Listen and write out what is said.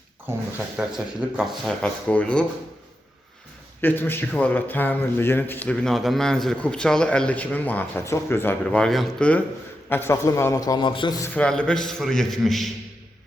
Kombi xəttlər çəkilib, qaz sayğacı qoyulub. 72 kvadrat təmirli, yeni tikili binada mənzil kupçalı 52 min manata. Çox gözəl bir variantdır. Ətraflı məlumat almaq üçün 055 070.